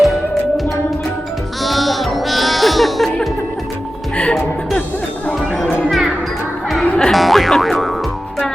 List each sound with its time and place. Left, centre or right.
0.0 s music: centre
1.6 s sheep: centre
5.8 s music: centre
6.8 s music: left
7.1 s music: centre